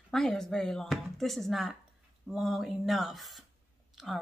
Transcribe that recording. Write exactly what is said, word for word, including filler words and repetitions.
My hair is very long. This is not long enough. All